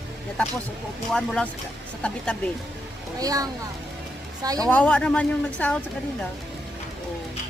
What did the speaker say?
Ya, tapos upuan mo lang sa tabi-tabi. Kaya nga. Sayang. Kawawa naman yung nagsahod sa kanila. Oh.